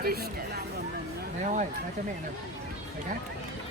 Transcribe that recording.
Này ơi, ra cho mẹ này. Phải khác.